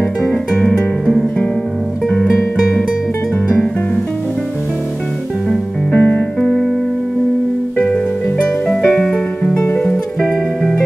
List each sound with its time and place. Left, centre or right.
0.2 s music: centre
5.5 s music: centre
7.8 s music: centre
10.2 s music: centre